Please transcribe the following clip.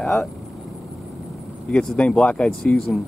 He gets his name Black-Eyed Susan.